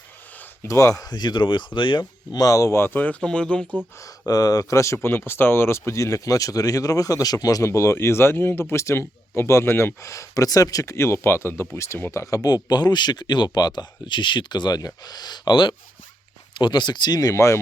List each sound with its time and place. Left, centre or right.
0.7 s speech: left
2.4 s speech: left; by 3.7 s centre
4.3 s speech: left
12.1 s speech: left